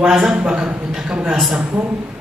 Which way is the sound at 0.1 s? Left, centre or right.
Centre.